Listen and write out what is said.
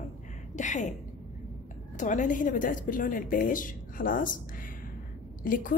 دحين طبعا أنا هنا بدأت باللون البيج، خلاص. لكل.